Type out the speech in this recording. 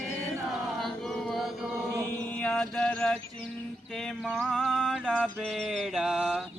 ನೀ ಅದರ ಚಿಂತೆ ಮಾಡಬೇಡ.